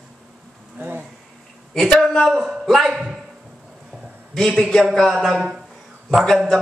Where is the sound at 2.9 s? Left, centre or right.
Centre.